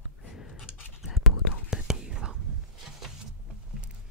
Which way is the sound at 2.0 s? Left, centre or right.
Right.